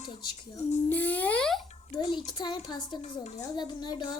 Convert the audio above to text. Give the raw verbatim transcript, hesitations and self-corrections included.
Ortaya çıkıyor. Ne? Böyle iki tane pastanız oluyor ve bunları doğum